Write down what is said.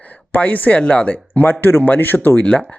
പൈസയല്ലാതെ മറ്റൊരു മനുഷ്യത്വവും ഇല്ല.